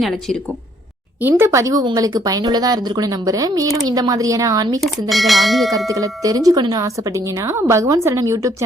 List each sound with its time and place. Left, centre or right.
1.2 s speech: centre
4.8 s speech: centre
5.9 s speech: centre